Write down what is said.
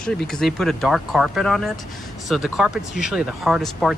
Because they put a dark carpet on it. So the carpet's usually the hardest part.